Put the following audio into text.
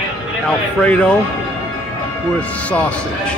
Alfredo with sausage.